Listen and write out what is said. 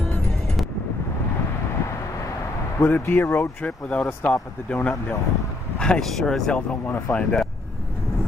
Would it be a road trip without a stop at the Donut Mill? I sure as hell don't want to find out.